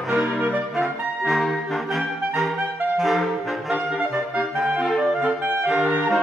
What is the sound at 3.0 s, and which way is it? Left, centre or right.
Saxophone, centre.